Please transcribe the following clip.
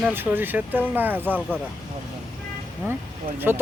সরিষার তেল না জাল করা? হুম। সত্য।